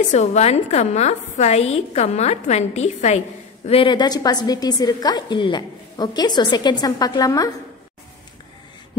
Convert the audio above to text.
So 1, 5, 25. வேற ஏதாச்சும் possibilities இருக்கா? இல்லை. Okay, so second sum பார்க்கலாமா?